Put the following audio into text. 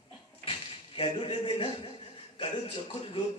কেন নেমে না? কারণ যখন রোদ